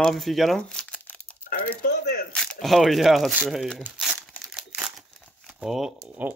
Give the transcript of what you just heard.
If you get him? I already pulled him. Oh yeah, that's right. Oh,